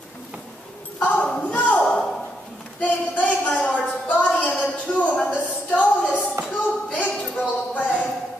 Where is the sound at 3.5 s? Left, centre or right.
Centre.